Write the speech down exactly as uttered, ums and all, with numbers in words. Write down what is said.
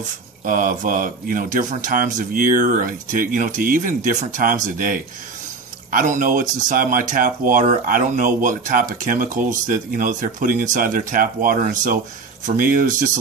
Of, uh, you know, different times of year, to, you know, to even different times of day. I don't know what's inside my tap water. I don't know what type of chemicals that, you know, that they're putting inside their tap water. And so for me, it was just a